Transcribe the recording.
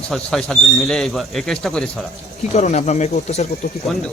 6-7 জন মিলে এই কেসটা করে ছড়া। কি কারণে আপনার মেয়েকে অত্যাচার করতো? কি কারণে?